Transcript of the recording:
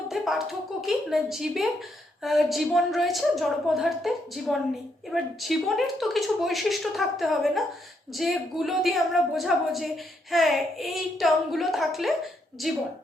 মধ্যে পার্থক্য কি না, জীবের জীবন রয়েছে, জড় পদার্থের জীবন নেই। এবার জীবনের তো কিছু বৈশিষ্ট্য থাকতে হবে না, যেগুলো দিয়ে আমরা বোঝাবো যে হ্যাঁ এই টার্মগুলো থাকলে জীবন।